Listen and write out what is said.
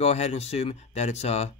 Go ahead and assume that it's